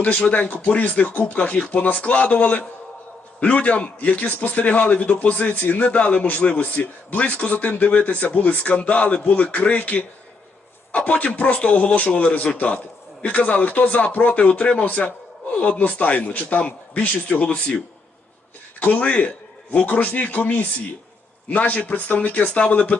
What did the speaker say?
Вони швиденько по різних купках їх понаскладували. Людям, які спостерігали від опозиції, не дали можливості близько за тим дивитися, були скандали, були крики, а потім просто оголошували результати. І казали, хто за, проти, утримався, одностайно, чи там більшістю голосів. Коли в окружній комісії наші представники ставили питання,